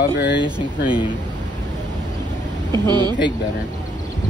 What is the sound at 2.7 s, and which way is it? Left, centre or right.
Speech, centre.